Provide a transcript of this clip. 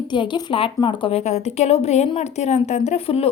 ರೀತಿಯಾಗಿ ಫ್ಲ್ಯಾಟ್ ಮಾಡ್ಕೋಬೇಕಾಗುತ್ತೆ. ಕೆಲವೊಬ್ರು ಏನು ಮಾಡ್ತೀರಾ ಅಂತಂದರೆ ಫುಲ್ಲು.